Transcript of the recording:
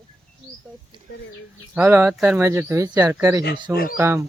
હાલો, અત્યારમાં જે તો વિચાર કરી શું કામ.